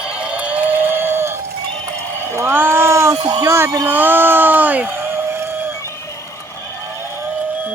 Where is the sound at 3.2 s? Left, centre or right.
Right.